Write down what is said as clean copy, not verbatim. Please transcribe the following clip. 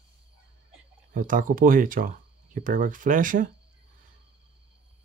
Eu taco o porrete, ó. Aqui pego arco e flecha.